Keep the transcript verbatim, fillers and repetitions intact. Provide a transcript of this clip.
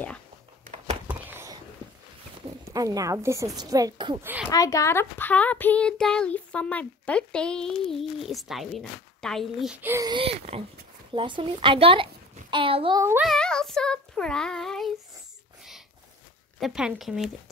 Yeah. And now this is very cool. I got a poppy diary for my birthday. It's diary, not diary. And last one is I got L O L surprise. The pen came with it.